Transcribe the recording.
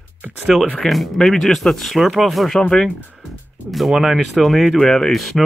But still, if I can, maybe just that Slurpuff or something. The one I still need. We have a Snow.